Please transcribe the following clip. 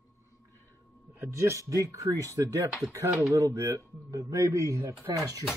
I just decreased the depth of cut a little bit, but maybe at faster